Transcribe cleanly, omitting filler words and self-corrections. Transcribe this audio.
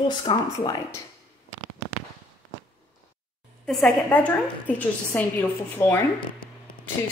Sconce light. The second bedroom features the same beautiful flooring, two